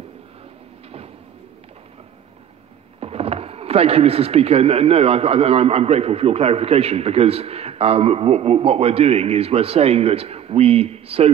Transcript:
Thank you, Mr. Speaker. No, I'm grateful for your clarification, because what we're doing is we're saying that we so